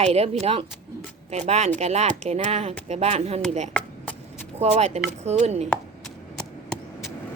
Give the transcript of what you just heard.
เด้อพี่น้อง ไก่บ้านไก่ลาดไก่หน้าไก่บ้านเฮานี่แหละ คั่วไว้แต่เมื่อคืนนี่